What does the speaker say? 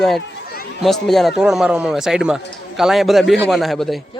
મસ્ત મજાના તોરણ મારવામાં આવે સાઈડમાં. કાલ અહીંયા બધા બેહવાના છે બધા.